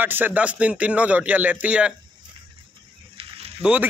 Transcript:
8 से 10 दिन तीनों झोटियाँ लेती है। दूध।